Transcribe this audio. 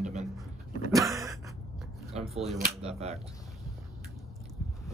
I'm fully aware of that fact.